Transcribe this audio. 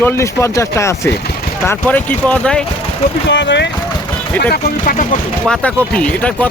40-50টা আছে। তারপরে কি পাওয়া যায়? কপি পাওয়া যাবে। এটা পাতাকপি, পাতাকপি। পাতাকপি, এটা কত?